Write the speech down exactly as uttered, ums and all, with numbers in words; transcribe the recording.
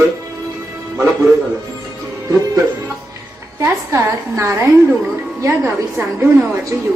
मला पुरे झालं, तृप्त झालं. त्याच काळात नारायणडोह या गावी चांगदेव नावाचे.